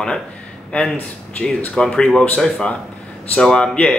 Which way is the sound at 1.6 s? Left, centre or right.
Centre.